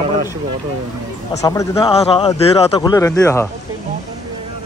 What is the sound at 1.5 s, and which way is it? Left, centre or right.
A man's voice, centre.